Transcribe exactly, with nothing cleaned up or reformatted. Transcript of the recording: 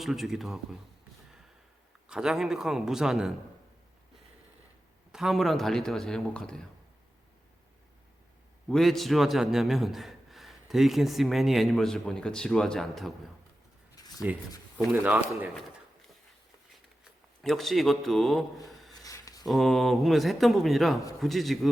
주기도 하고요. 가장 행복한 무사는 타무랑 달릴 때가 제일 행복하대요. 왜 지루하지 않냐면 they can see many animals를 보니까 지루하지 않다고요. 예, 본문에 나왔던 내용입니다. 역시 이것도 어, 본문에서 했던 부분이라 굳이 지금.